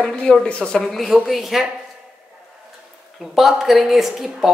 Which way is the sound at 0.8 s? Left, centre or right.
Centre.